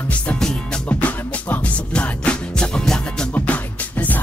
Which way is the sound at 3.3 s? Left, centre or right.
Left.